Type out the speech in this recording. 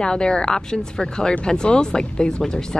Now there are options for colored pencils, like these ones are